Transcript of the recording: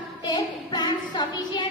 Take plants sufficient.